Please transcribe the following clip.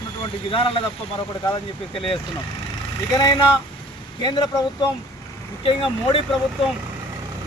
ఉన్నటువంటి విధానాలు తప్ప మరొకటి కాదని చెప్పి తెలియజేస్తున్నాం. ఇకనైనా కేంద్ర ప్రభుత్వం, ముఖ్యంగా మోడీ ప్రభుత్వం.